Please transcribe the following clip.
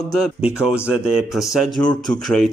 Because the procedure to create